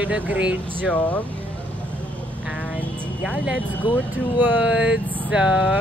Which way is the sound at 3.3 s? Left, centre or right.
Centre.